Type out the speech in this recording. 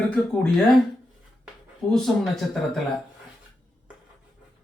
இருக்கக்கூடிய பூசம் நட்சத்திரத்தில்.